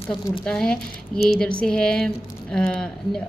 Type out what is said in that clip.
का कुर्ता है, ये इधर से है।